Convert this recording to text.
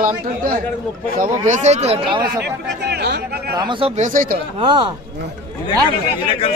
అంటుంటే సభ బేస్ అవుతుంది, గ్రామ సభ బేస్ అవుతుంది.